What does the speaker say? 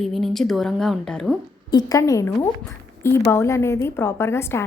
TV నుంచి దూరంగా ఉంటారు. ఇక్కడ నేను ఈ బౌల్ అనేది ప్రాపర్గా స్టాండ్.